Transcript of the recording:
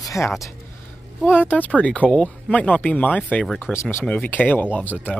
Hat. What? That's pretty cool. Might not be my favorite Christmas movie. Kayla loves it, though.